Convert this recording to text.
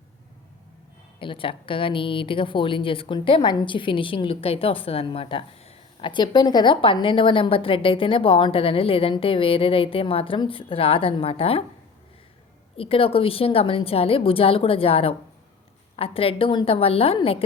ఇలా చక్కగా నీట్గా ఫోల్డింగ్ చేసుకుంటే మంచి ఫినిషింగ్ లుక్ అయితే వస్తుంది అనమాట. చెప్పాను కదా 12వ నెంబర్ థ్రెడ్ అయితేనే బాగుంటుందని, లేదంటే వేరేదైతే మాత్రం రాదనమాట. ఇక్కడ ఒక విషయం గమనించాలి, భుజాలు కూడా జారవు. ఆ థ్రెడ్ ఉండటం వల్ల నెక్.